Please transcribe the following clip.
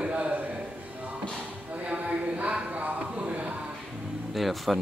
Đây là phần.